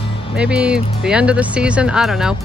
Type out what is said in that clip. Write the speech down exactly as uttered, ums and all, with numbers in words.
Maybe the end of the season, I don't know.